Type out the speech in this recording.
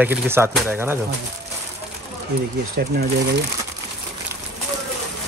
Packet के साथ में रहेगा ना जो। हाँ जी। ये देखिए इस टाइप में आ जाएगा ये।